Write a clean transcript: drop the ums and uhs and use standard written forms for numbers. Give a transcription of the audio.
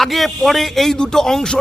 আগে পরে এই দুটো অংশ।